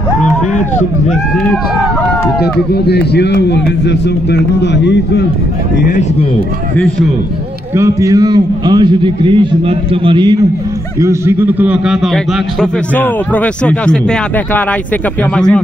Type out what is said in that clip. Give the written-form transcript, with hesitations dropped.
Projeto Sub-17, Itapipoca Região, organização Fernando Arrifa e Red Gol. Fechou. Campeão Anjo de Cristo, lá do Tamarino. E o segundo colocado, Audax. Professor, o que você tem a declarar e ser campeão mais uma